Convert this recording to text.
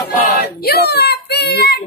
UAPA.